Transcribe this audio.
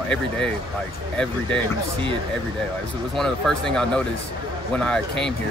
Every day, like every day, you see it every day. Like, it was one of the first things I noticed when I came here.